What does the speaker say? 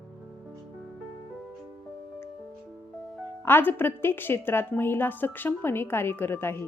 आज प्रत्येक क्षेत्रात महिला सक्षमपणे कार्य करत आहे.